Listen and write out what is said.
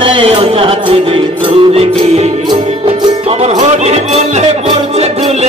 অজাতে দৌড়ে গিয়ে। আমার হরি বলে পড়ছে ঢুলে।